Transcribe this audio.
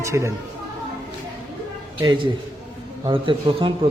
ছিলেন। এই যে ভারতের প্রথম।